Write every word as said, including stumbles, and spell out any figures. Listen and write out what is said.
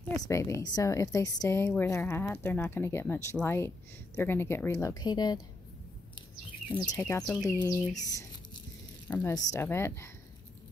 Here's baby. So if they stay where they're at, they're not gonna get much light. They're gonna get relocated. I'm gonna take out the leaves, or most of it.